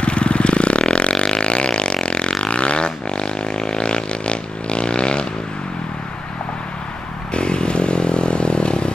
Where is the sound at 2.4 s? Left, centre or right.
Left.